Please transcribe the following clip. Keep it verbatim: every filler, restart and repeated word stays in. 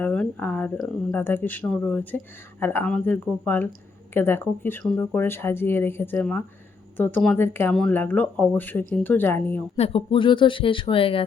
আর রাধাকৃষ্ণও রয়েছে। আর আমাদের গোপালকে দেখো কি সুন্দর করে সাজিয়ে রেখেছে মা। তো তোমাদের কেমন লাগলো অবশ্যই কিন্তু জানিও। দেখো পুজো তো শেষ হয়ে গেছে।